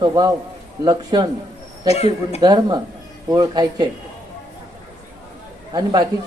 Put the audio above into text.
स्वभाव, लक्षण, त्याचे गुणधर्म ओळखायचे आणि बाकीचे.